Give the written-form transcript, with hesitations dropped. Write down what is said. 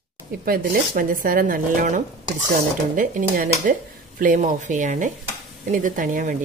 ഇപ്പം ഇതിൽ പഞ്ചസാര നല്ലോണം പിടിച്ചു വന്നിട്ടുണ്ട്. ഇനി ഞാനിത് ഫ്ലെയിം ഓഫ് ചെയ്യാണ്. ഇനി ഇത് തണിയാൻ വേണ്ടി.